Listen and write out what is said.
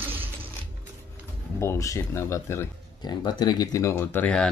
Bullshit na battery. Kaya ang battery gitinuod pareha.